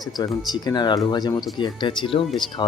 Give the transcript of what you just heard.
তো এখন চিকেন আর আলু ভাজা মতো কি একটা ছিল, বেশ খাওয়া।